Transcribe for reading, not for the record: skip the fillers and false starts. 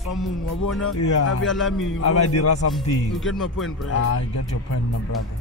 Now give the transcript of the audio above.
Farmong wa bona. A bjala merogo. A ba dira something. You get my point, bro? I get your point, my brother.